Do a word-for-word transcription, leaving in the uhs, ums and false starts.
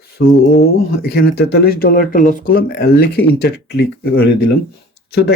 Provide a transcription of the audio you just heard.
So এখানে তেতাল্লিশ dollar একটা লস করলাম, এল লিখে ইন্টার ক্লিক করে দিলাম। সো।